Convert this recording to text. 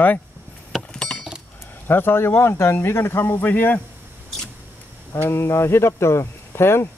Right? That's all you want. Then we're going to come over here and heat up the pan.